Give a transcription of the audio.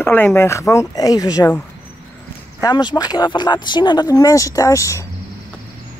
Alleen ben gewoon even zo. Dames, mag ik je even wat laten zien aan de mensen thuis?